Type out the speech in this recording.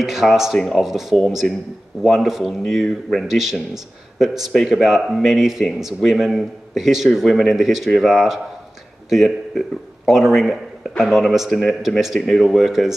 Recasting of the forms in wonderful new renditions that speak about many things: women, the history of women in the history of art, the honouring anonymous domestic needleworkers.